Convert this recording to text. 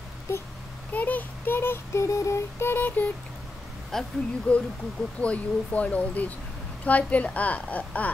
After you go to Google Play, you will find all these. Type in.